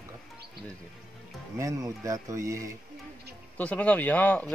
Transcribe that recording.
जी जी। Main मुद्दा तो ये है। तो सरपंच साहब यहाँ।